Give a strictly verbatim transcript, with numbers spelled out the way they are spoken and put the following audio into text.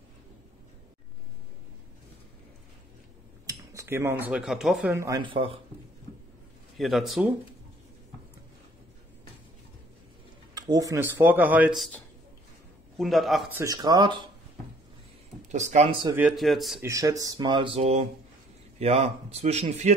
Jetzt geben wir unsere Kartoffeln einfach hier dazu. Ofen ist vorgeheizt, hundertachtzig Grad. Das Ganze wird jetzt, ich schätze mal so, ja, zwischen